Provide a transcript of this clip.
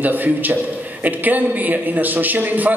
The future. It can be in a social infrastructure.